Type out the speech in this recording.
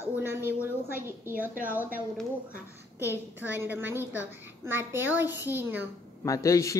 Uno a mi burbuja y otro a otra burbuja, que son hermanitos, Mateo y Gino. Mateo y